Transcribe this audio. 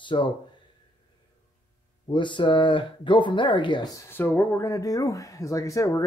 So let's go from there, I guess. So what we're going to do is, like I said, we're